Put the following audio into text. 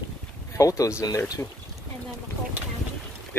Photos in there too. And then the whole family.